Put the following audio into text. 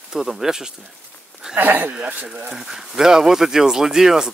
Кто там, Рявча, что ли? Рявча, да. Да, вот эти вот злодеи у нас.